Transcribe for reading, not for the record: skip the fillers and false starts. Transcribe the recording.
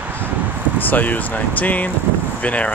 Soyuz 19, Venera.